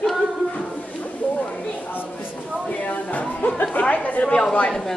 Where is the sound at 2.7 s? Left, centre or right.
Left.